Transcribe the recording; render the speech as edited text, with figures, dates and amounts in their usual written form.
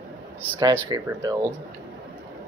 Skyscraper build.